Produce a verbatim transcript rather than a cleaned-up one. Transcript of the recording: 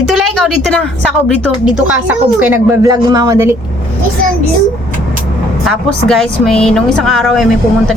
Dito lang ikaw, dito na. Sakob dito. Dito ka, sakob kay nagba-vlog yung mama, dali. Isang blue. Tapos guys, may nung isang araw ay may pumunta.